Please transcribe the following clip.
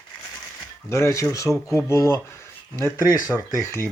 До речі, в совку було не три сорти хліба.